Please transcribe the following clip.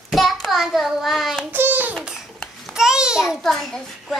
Step on the line. Cheese. Step on the square.